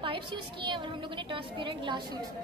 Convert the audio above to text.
Pipes use किए हैं और हम लोगों ने transparent glass sheets.